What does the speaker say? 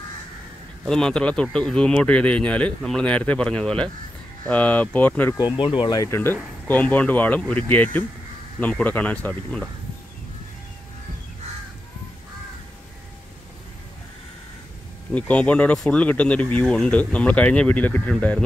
അത് മാത്രമല്ല, തൊട്ട് സൂം ഔട്ട് ചെയ്ത് കഴിഞ്ഞാൽ നമ്മൾ നേരത്തെ പറഞ്ഞതുപോലെ പോർട്ടിനൊരു കോമ്പൗണ്ട് വാളായിട്ടുണ്ട്. കോമ്പൗണ്ട് വാളും ഒരു ഗേറ്റും നമുക്കിവിടെ കാണാൻ സാധിക്കുന്നുണ്ടോ. ഇനി കോമ്പൗണ്ട് അവിടെ ഫുള്ള് കിട്ടുന്നൊരു വ്യൂ ഉണ്ട്. നമ്മൾ കഴിഞ്ഞ വീഡിയോയിലൊക്കെ ഇട്ടിട്ടുണ്ടായിരുന്നു.